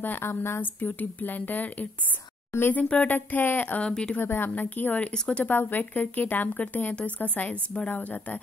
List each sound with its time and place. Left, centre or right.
0.0 s a woman's voice: left
0.7 s speech: left
3.1 s a woman's voice: left
3.8 s speech: centre
4.2 s a woman's voice: left
5.1 s speech: centre
5.4 s speech: left